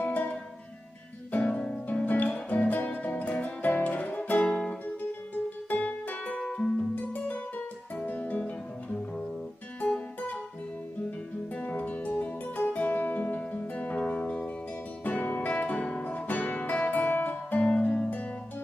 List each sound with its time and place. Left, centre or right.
0.0 s music: left
4.8 s music: left
6.4 s music: centre
7.0 s music: left
9.8 s music: left
15.0 s guitar: left